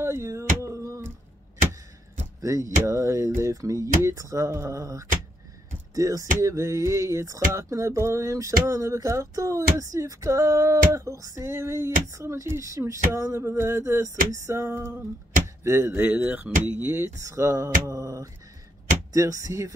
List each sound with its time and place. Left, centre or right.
0.0 s a sound: right
2.4 s music: right
16.0 s music: centre; by 18.3 s right
19.1 s speech: right